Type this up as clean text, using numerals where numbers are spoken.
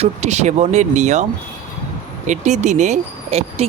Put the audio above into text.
ওষুধটি সেবনের নিয়ম: এটি দিনে একটি।